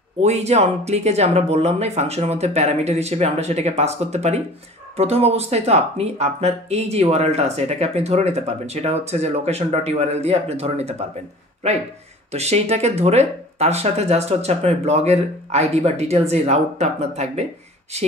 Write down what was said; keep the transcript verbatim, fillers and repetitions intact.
ওই যে অনক্লিকে যে আমরা বললাম না, এই ফাংশনের মধ্যে প্যারামিটার হিসেবে আমরা সেটাকে পাস করতে পারি। প্রথম অবস্থায় তো আপনি আপনার এই যে ইউআরএলটা আছে এটাকে আপনি ধরে নিতে পারবেন, সেটা হচ্ছে যে location dot URL দিয়ে আপনি ধরে নিতে পারবেন, রাইট? তো সেইটাকে ধরে তার সাথে জাস্ট হচ্ছে আপনার ব্লগের আইডি বা ডিটেলস যে রাউটটা আপনার থাকবে সেই।